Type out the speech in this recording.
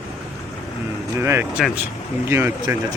இதுதான் எக்ஸ்சேஞ்ச். இங்கேயும் எக்ஸ்சேஞ்ச்.